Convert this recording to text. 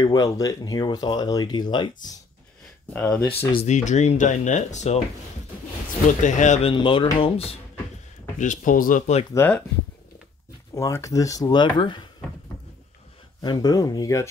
Well lit in here with all LED lights. This is the Dreamdinette, so it's what they have in the motorhomes. Just pulls up like that. Lock this lever, and boom, you got